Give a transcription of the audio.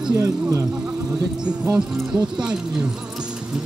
Avec ses franches montagnes.